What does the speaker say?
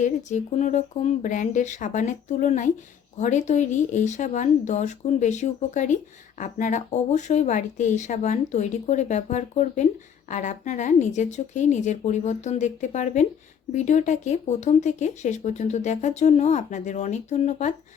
যে কোনো রকম ব্র্যান্ডের সাবানের তুলনায় ঘরে তৈরি এই সাবান 10 গুণ বেশি উপকারী। আপনারা অবশ্যই বাড়িতে এই সাবান তৈরি করে ব্যবহার করবেন আর আপনারা নিজের চোখেই নিজের পরিবর্তন দেখতে পারবেন। ভিডিওটাকে প্রথম থেকে শেষ পর্যন্ত দেখার জন্য আপনাদের অনেক ধন্যবাদ।